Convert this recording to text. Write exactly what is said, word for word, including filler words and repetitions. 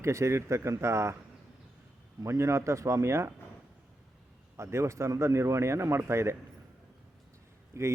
ಸೇರಿರ್ತಕ್ಕಂಥ ಮಂಜುನಾಥ ಸ್ವಾಮಿಯ ಆ ದೇವಸ್ಥಾನದ ನಿರ್ವಹಣೆಯನ್ನು ಮಾಡ್ತಾಯಿದೆ. ಈಗ.